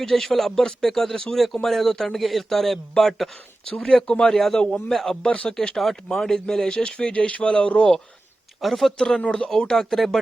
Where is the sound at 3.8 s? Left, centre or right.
Centre.